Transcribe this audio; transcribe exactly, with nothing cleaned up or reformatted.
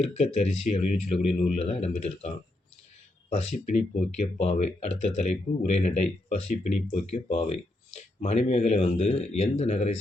தீர்க்கதரிசி அப்படின்னு சொல்லக்கூடிய நூலில் தான் இடம்பெற்றிருக்கான். பசிப்பிணி போக்கிய பாவை. அடுத்த தலைப்பு உரைநடை. பசிப்பிணி போக்கிய பாவை. மணிமேகலை வந்து எந்த நகரை?